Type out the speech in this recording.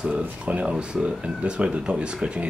Corneal ulcer, and that's why the dog is scratching.